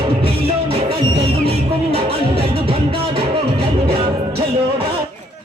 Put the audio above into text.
నీలోని కండలు నీకున్న అండలు బంగారు కొండలురా చలోరా.